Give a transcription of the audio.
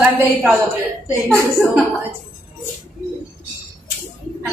I'm very proud of you. Thank you so much.